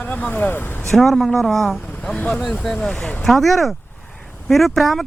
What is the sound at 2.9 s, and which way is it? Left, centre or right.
Speech, left.